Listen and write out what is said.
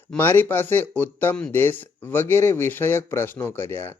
મારી પાસે ઉત્તમ દેશ વગેરે વિષયક પ્રશ્નો કર્યા.